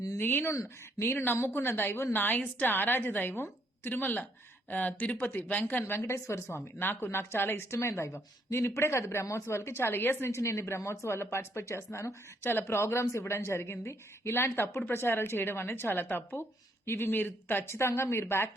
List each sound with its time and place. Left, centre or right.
0.2 s a woman's voice: left
2.1 s a woman's voice: left
5.8 s a woman's voice: left
17.7 s a woman's voice: left